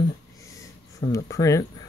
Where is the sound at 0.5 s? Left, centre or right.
Centre.